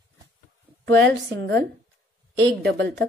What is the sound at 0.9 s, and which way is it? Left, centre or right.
A woman's voice, right.